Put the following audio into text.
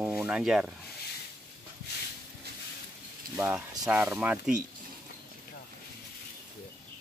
Nanjar, Mbah Sarmadi.